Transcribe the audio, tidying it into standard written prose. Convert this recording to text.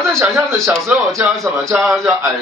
这小巷子小时候我叫它什么？叫它叫矮。